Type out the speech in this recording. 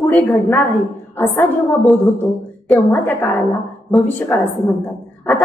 पुढे घडणार आहे असा जेव्हा बोध होतो तेव्हा त्या काळाला भविष्यकाळ असे म्हणतात. आता.